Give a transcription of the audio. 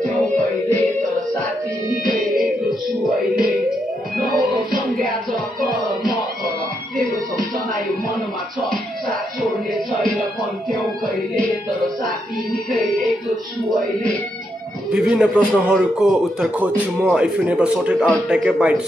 कहिले तर साथी निकै एक्लो छु अहिले। नहोला सँगै आज तर म तर तेरो सम्झना यो मनमा छ। साथ छोड्ने छैन भन्थ्यौ कहिले तर साथी निकै एक्लो छु अहिले। विभिन्न प्रश्नहरूको उत्तर खोज्छु म। If you never sorted out, take a bite.